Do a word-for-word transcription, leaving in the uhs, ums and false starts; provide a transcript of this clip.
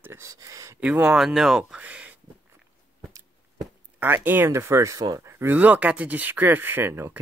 This. If you wanna know, I am the first one. Look at the description, okay?